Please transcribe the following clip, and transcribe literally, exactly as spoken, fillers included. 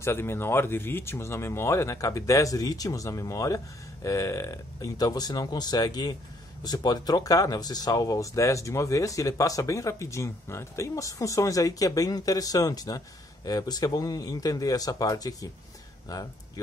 Quantidade menor de ritmos na memória, né? Cabe dez ritmos na memória, é, então você não consegue, você pode trocar, né? Você salva os dez de uma vez e ele passa bem rapidinho, né? Então, tem umas funções aí que é bem interessante, né? É, por isso que é bom entender essa parte aqui, né?